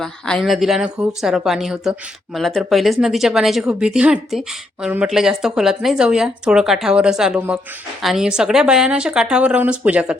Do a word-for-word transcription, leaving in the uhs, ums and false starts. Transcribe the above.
आणि नदीला ना खूप सारं पाणी होतं. मला तर पहिलेच नदीच्या पाण्याची खूप भीती वाटते, म्हणून म्हटलं जास्त खोलात नाही जाऊया, थोडं काठावरच आलो मग. आणि सगळ्या बायांना अशा काठावर राहूनच पूजा करतात.